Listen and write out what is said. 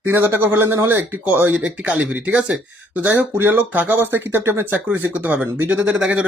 3000 টাকার উপর লেনদেন হলে একটি কালি ফ্রি, ঠিক আছে? তো যাই হোক, কুরিয়ার লোক থাকা অবস্থায় কিতাবটি আপনি চেক করে রিসিভ করতে পারবেন। ভিডিওতে যেটা দেখা যাবে।